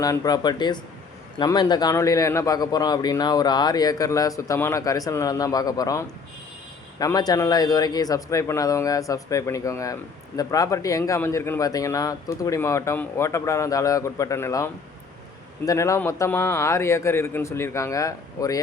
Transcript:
Land properties. நம்ம இந்த காணொலியில் என்ன பார்க்க போகிறோம் அப்படின்னா, ஒரு 6 ஏக்கரில் சுத்தமான கரிசல் நிலம் தான் பார்க்க போகிறோம். நம்ம சேனலை இது வரைக்கும் சப்ஸ்கிரைப் பண்ணாதவங்க சப்ஸ்கிரைப் பண்ணிக்கோங்க. இந்த ப்ராப்பர்ட்டி எங்கே அமைஞ்சிருக்குன்னு பார்த்தீங்கன்னா, தூத்துக்குடி மாவட்டம் ஓட்டப்பிடாரம் தாலுகாவுக்கு உட்பட்ட நிலம். இந்த நிலம் மொத்தமாக 6 ஏக்கர் இருக்குன்னு சொல்லியிருக்காங்க. ஒரு